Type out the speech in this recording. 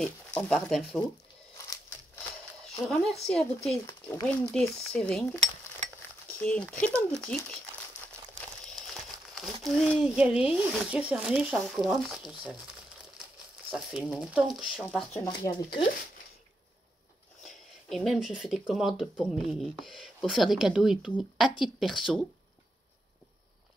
En barre d'infos. Je remercie la boutique Wendy's Sewing, qui est une très bonne boutique. Vous pouvez y aller, les yeux fermés, je la recommande. Ça fait longtemps que je suis en partenariat avec eux. Et même, je fais des commandes pour faire des cadeaux et tout, à titre perso.